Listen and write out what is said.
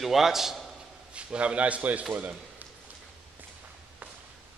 To watch. We'll have a nice place for them.